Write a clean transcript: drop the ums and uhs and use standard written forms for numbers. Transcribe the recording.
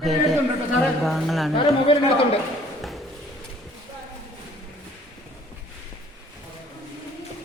ഗുഹയുടെ ഉൾഭാഗങ്ങളാണ് കേട്ടോ.